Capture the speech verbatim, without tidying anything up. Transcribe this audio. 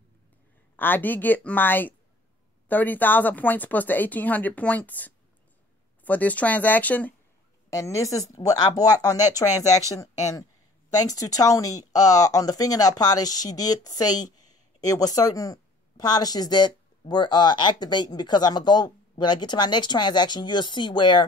I did get my thirty thousand points plus the eighteen hundred points for this transaction. And this is what I bought on that transaction. And thanks to Tony, uh, on the fingernail polish, she did say it was certain polishes that were, uh, activating, because I'm gonna go, when I get to my next transaction, you'll see where.